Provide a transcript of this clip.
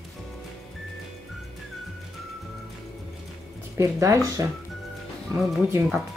Теперь дальше мы будем